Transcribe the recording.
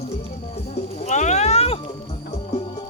อ้าว